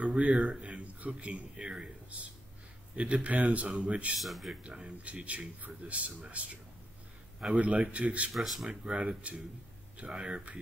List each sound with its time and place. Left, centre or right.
0.0 s speech: right
3.6 s speech: centre
4.6 s speech: right
8.4 s speech: centre
8.8 s speech: right